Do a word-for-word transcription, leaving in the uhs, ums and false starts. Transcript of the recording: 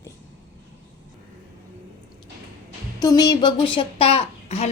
तुम्ही बघू शकता. हा.